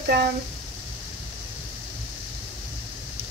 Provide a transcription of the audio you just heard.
Пока.